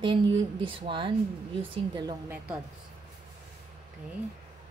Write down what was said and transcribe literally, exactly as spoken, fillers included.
Then you this one using the long methods. Okay.